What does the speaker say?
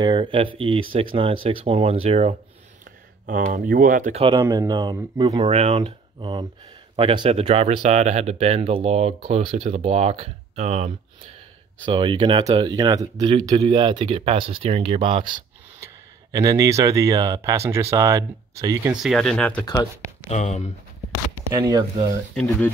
FE696110. You will have to cut them and move them around. Like I said, the driver's side, I had to bend the log closer to the block. So you're gonna have to do that to get past the steering gearbox. And then these are the passenger side. So you can see I didn't have to cut any of the individual.